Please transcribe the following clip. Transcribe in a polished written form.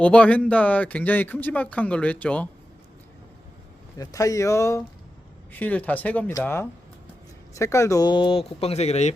오버 휀다 굉장히 큼지막한 걸로 했죠. 타이어, 휠 다 새 겁니다. 색깔도 국방색이라.